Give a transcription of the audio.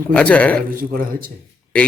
আচ্ছা। কিছু করা হয়েছে? এই।